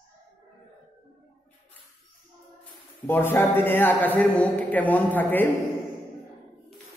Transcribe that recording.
বর্ষার দিনে আকাশের মুখ কেমন থাকে?